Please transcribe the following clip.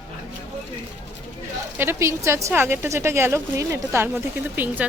এটা পিঙ্ক যাচ্ছে, আগেরটা যেটা গেল গ্রিন, এটা তার মধ্যে কিন্তু পিঙ্ক যাচ্ছে।